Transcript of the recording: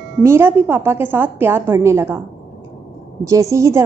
मेरा भी पापा के साथ प्यार बढ़ने लगा। जैसे ही।